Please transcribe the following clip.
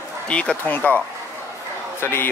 第一个通道，这里。